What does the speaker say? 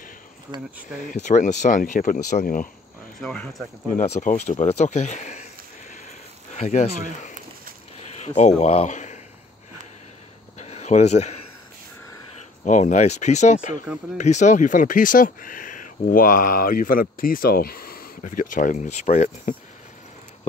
Granite State. It's right in the sun. You can't put it in the sun, you know. Well, there's nowhere else I can put it. You're not supposed to, but it's okay. I guess. Anyway, oh, wow. What is it? Oh, nice. Piso? Piso Company? Piso? You found a piso? Wow, you found a piso. I forget, sorry, let me spray it.